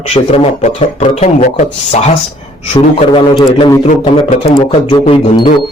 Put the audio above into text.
ક્ષેત્રમાં પ્રથમ વખત સાહસ શરૂ કરવાનો છે. એટલે મિત્રો, તમે પ્રથમ વખત જો કોઈ ધંધો